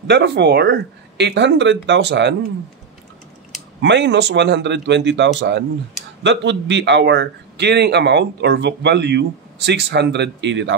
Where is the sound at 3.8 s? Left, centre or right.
Right.